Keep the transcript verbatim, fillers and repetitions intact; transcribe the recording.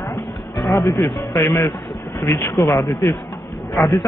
Ah, this is famous svíčková. This is ah, this.